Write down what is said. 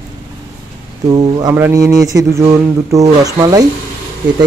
তো আমরা নিয়ে নিয়েছি দুজন দুটো রসমালাই। এটা।